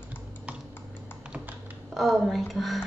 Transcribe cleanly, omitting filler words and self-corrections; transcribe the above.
Oh my god.